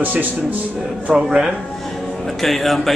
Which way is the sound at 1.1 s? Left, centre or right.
Centre.